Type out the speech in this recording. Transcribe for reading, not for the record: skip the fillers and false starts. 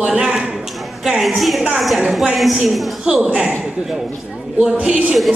我呢，感谢大家的关心厚爱。我退休的。